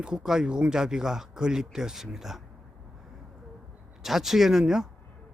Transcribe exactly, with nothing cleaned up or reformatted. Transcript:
국가유공자비가 건립되었습니다. 좌측에는요.